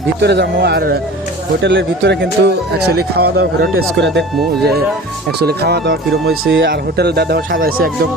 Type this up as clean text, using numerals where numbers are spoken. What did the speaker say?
ভিতরে যাবো আর হোটেলের ভিতরে কিন্তু অ্যাকচুয়ালি খাওয়া দাওয়া করে টেস্ট করে দেখবো যে অ্যাকচুয়ালি খাওয়া দাওয়া কিরম হয়েছে। আর হোটেলটা দেওয়া সাজাইছে একদম।